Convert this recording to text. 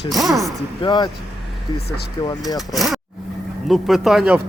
205 тисяч кілометрів. Ну, питання в